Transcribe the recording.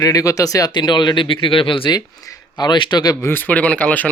Ready করতেছি আর তিনটা already বিক্রি করে ফেলছি। আরও স্টকে হিউজ পরিমাণ কালেকশন।